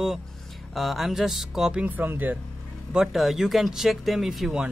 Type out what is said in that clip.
I'm just copying from there, but you can check them if you want.